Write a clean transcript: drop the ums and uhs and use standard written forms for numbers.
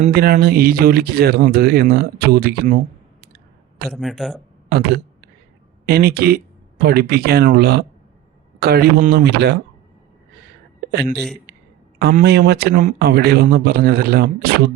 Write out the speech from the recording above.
എന്തിനാണ് ഈ ജോലിക്ക് ചേർന്നത് എന്ന് ചോദിക്കുന്നു. ധർമ്മേട്ട, അത് എനിക്ക് പഠിപ്പിക്കാനുള്ള കഴിവൊന്നുമില്ല. എന്റെ അമ്മയും അച്ഛനും അവിടെ വന്ന് പറഞ്ഞതെല്ലാം ശുദ്ധ.